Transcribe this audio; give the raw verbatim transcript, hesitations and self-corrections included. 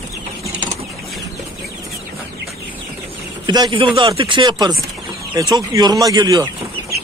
Bir dahaki videomuzda artık şey yaparız. E, çok yorumlar geliyor.